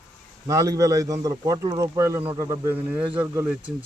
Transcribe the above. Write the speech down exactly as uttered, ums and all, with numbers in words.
నాలుగు వేల ఐదు వందల కోట్ల రూపాయలు నూట డెబ్బై ఐదు నియోజకవర్గాలు వెచ్చించి.